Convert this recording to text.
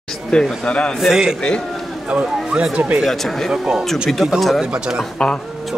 Este. CHP. CHP. CHP. Chupito Pacharán. De Pacharán. Ah.